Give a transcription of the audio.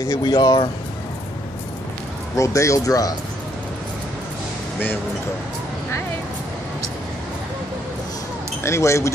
Here we are, Rodeo Drive. Me and Rumiko. Hi. Anyway, we